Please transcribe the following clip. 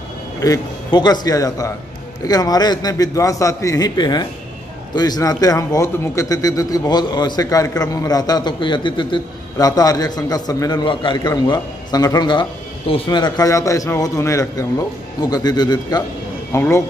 एक फोकस किया जाता है। लेकिन हमारे इतने विद्वान साथी यहीं पे हैं, तो इस नाते हम बहुत मुख्य अतिथि बहुत ऐसे कार्यक्रमों में रहता है, तो कोई अतिथि रहता, आर्यक संघ का सम्मेलन हुआ, कार्यक्रम हुआ संगठन का, तो उसमें रखा जाता है। इसमें बहुत नहीं रखते हम लोग मुख्य अतिथि का। हम लोग।